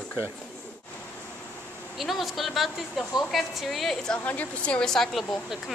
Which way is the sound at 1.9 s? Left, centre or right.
Centre.